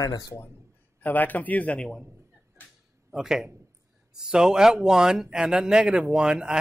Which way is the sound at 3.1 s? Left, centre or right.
Centre.